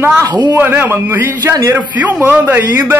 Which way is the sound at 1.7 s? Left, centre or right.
Right.